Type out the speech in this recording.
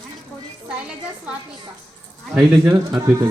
Shailaja Satvika. Shailaja Satvika.